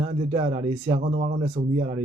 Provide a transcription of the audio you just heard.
န်းအသစ်တက်ရတာတွေဆရာကောင်းသမားကောင်းနဲ့ဆုံစည်းရတာတွေ။